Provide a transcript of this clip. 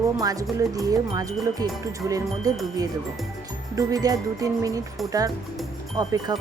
মাছগুলো দিয়ে মাছগুলোকে একটু ঝোলের মধ্যে ডুবিয়ে দেবো। ডুবিয়ে দেওয়ার 2-3 মিনিট ফোটার অপেক্ষা।